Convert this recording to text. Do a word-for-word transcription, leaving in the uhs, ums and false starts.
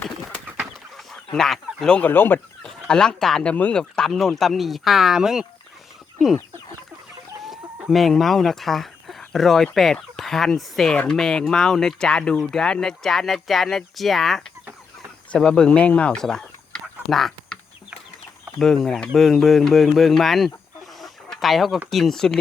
น่ะลงก็ลงแบบอลังการแต่มึงแบบตำโน่นตำนี่หามึง อืม แมงเม่านะคะ รอยแปดพันแสนแมงเม่านะจ๊ะดูนะนะจ๊ะนะจ๊ะนะจ๊ะ สบะเบิ่งแมงเม่าสบะ น่ะ เบิ่งนะเบิ่งเบิ่งเบิ่งเบิ่งมัน ไก่เขาก็กินสุด